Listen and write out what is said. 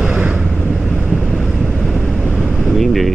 Ini.